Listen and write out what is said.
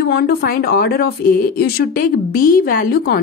You want to find order of A, you should take B value constant.